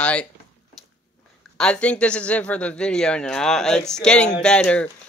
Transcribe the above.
I think this is it for the video now. It's getting better.